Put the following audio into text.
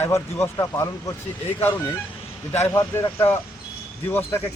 Driver দিবসটা পালন করছি এই কারণেই যে ড্রাইভারদের একটা দিবসটাকে।